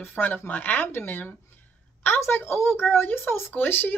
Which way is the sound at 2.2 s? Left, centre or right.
Left.